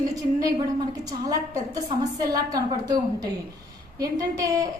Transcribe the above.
చిన్నవి కూడా మనకి చాలా పెద్ద సమస్యల్లా కనపడుతూ ఉంటాయి. ఏంటంటే